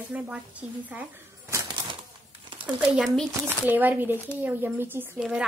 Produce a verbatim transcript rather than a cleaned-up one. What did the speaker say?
इसमें बहुत चीज़ है। उनका यम्मी चीज़ फ्लेवर भी देखिए, ये यम्मी चीज़ फ्लेवर।